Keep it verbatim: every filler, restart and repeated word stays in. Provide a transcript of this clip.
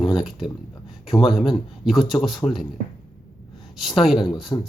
교만했기 때문입니다. 교만하면 이것저것 손을 댑니다. 신앙이라는 것은.